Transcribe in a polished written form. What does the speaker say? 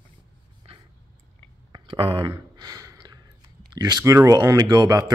Your scooter will only go about